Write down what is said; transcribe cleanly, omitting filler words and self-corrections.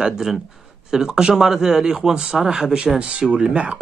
Ɛeddren. Qa ca n lmarrat, lixwan, ṣṣaraḥa bac ad nessiwer lmeɛqul.